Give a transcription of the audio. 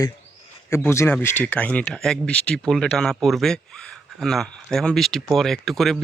বুঝি না বৃষ্টির কাহিনীটা। এক বৃষ্টি পড়লে টানা পড়বে না, এখন বৃষ্টি পরে একটু করে।